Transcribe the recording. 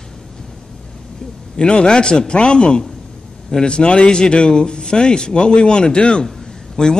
You know, that's a problem that it's not easy to face. What we want to do, we